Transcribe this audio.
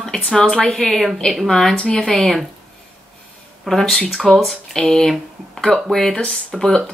It smells like, it reminds me of, what are them sweets called? Werther's, the